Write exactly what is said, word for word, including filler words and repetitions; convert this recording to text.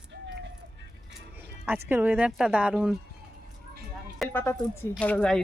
আজকের ওয়েদারটা দারুণ। পাতা তুলছি, হ্যালো গাইস।